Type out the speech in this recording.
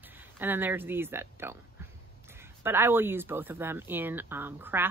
And then there's these that don't. But I will use both of them in craft.